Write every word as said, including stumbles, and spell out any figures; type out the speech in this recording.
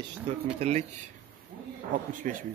To'rt metrlik oltmish besh ming.